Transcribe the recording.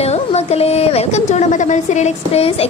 Hello மக்களே, welcome to நம்ம Tamil serial express.